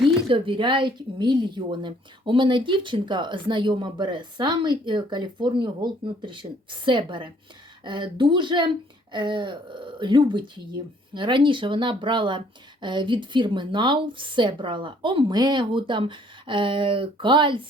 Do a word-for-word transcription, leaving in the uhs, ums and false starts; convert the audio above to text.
Їй довіряють мільйони. У мене дівчинка знайома бере саме California Gold Nutrition. Все бере. Е, Дуже е, любить її. Раніше вона брала е, від фірми Now, все брала. Омегу, там, е, кальцій.